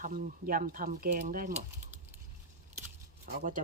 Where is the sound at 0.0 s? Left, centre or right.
Right.